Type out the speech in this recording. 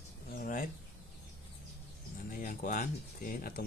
Alright. Ano yang kuan? Then atong.